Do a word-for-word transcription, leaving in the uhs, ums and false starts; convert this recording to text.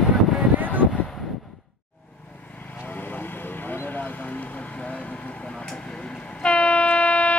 अरे राजधानी।